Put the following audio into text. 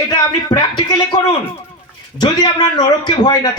এটা আপনি প্র্যাকটিক্যালি করুন। যদি আপনার নরককে ভয় না।